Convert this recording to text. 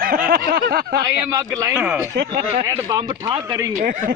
I am a blind and bomb ठा करेंगे।